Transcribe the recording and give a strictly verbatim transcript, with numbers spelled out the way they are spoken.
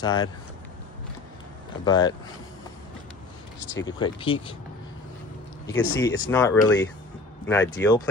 Side, but just take a quick peek. You can see it's not really an ideal place.